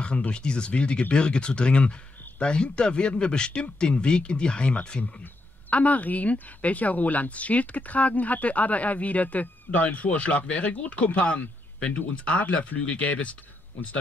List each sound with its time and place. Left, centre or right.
0.3 s speech: centre